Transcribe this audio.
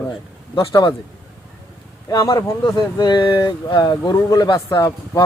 10টা বাজে। আমার ফোন দিয়েছে যে গরুর বলে বাচ্চা পাওয়া।